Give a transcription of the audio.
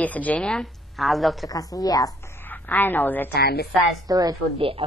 Iphigenia? Asked Dr. Constant. Yes, I know the time. Besides, too, it would be a